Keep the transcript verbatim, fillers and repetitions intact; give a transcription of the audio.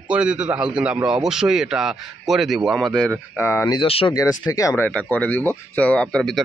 করে দিতে, তাহলে কিন্তু আমরা অবশ্যই এটা করে দিব, আমাদের নিজস্ব গ্যারেজ থেকে আমরা এটা করে দিব। তো আপনার ভিতরে।